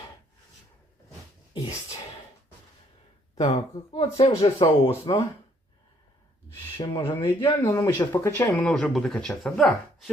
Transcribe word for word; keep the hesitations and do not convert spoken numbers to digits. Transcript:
Есть. Так, оце вже соосно. Ще може не ідеально, але ми зараз покачаємо, воно вже буде качатися. Да, все.